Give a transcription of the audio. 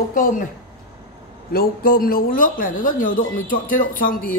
Nấu cơm này, nấu cơm nấu nước này, nó rất nhiều độ. Mình chọn chế độ xong thì.